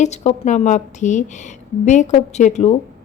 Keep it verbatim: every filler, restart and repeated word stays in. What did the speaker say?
જ કપના માપથી બે કપ જેટલું.